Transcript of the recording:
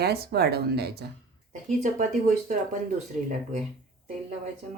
Gas वाढवून द्यायचा. तर ही चपाती होईस तर आपण दुसरी लाटूया. तेल लावायचं.